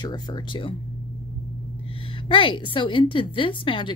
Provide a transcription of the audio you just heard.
To refer to. All right, so into this magic